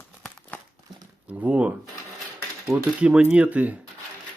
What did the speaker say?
Во. Вот такие монеты.